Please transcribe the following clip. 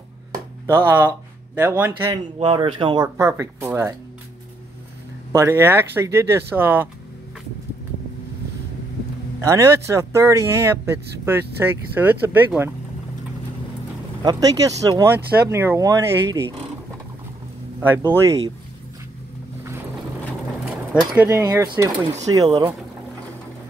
That 110 welder is going to work perfect for that. But it actually did this, I know it's a 30 amp it's supposed to take, so it's a big one. I think it's a 170 or 180, I believe. Let's get in here and see if we can see a little.